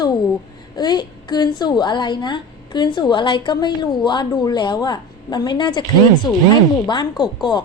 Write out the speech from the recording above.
สู่ เอ้ย คืนสู่อะไรนะ คืนสู่อะไรก็ไม่รู้อ่ะดูแล้วอ่ะ มันไม่น่าจะคืนสู่ให้หมู่บ้านกกอก